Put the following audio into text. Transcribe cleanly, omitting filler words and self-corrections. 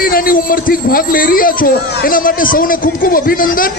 નાની ઉંમરથી જ ભાગ લઈ રહ્યા છો, એના માટે સૌને ખૂબ ખૂબ અભિનંદન.